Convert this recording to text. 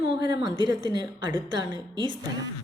മോഹന മന്ദിരത്തിന് അടുത്താണ് ഈ സ്ഥലം.